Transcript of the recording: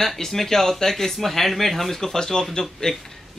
इसमें क्या होता है कि इसमें हैंडमेड हम इसको first of all जो एक